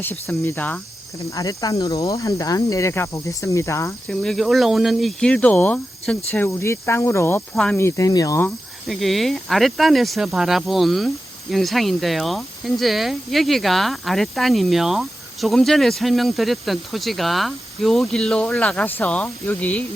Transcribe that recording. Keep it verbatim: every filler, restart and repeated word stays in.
싶습니다. 그럼 아랫단으로 한 단 내려가 보겠습니다. 지금 여기 올라오는 이 길도 전체 우리 땅으로 포함이 되며 여기 아랫단에서 바라본 영상인데요. 현재 여기가 아랫단이며 조금 전에 설명드렸던 토지가 요 길로 올라가서 여기.